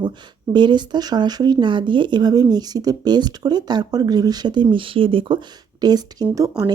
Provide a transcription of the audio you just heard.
বেরেস্তা সরাসরি না দিয়ে এভাবে মিক্সিতে পেস্ট করে তারপর গ্রেভির সাথে মিশিয়ে দেখো, টেস্ট কিন্তু অনেক।